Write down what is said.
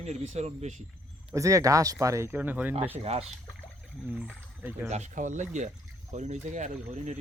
হরিণের বিচরণ বেশি। ওই জায়গায় ঘাস পারে, এই কারণে হরিণ বেশি। ঘাস। এই কারণে। ঘাস খাওয়ার লাগিয়া হরিণ ওই জায়গায়, আর ওই হরিণের।